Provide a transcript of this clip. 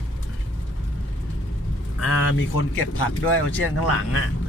มีคนเก็บผักด้วยโอเชียนข้างหลังอ่ะ